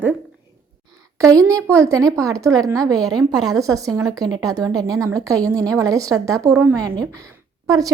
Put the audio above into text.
കയ്യുന്നിയെ പോലെ തന്നെ പാടത്ത് വളരുന്ന വേറെയും പരാത സസ്യങ്ങളൊക്കെ ഉണ്ട് കേട്ടോ. അതുകൊണ്ട് തന്നെ നമ്മൾ കയ്യുന്നിനെ വളരെ ശ്രദ്ധാപൂർവം വേണ്ടി പറിച്ച്.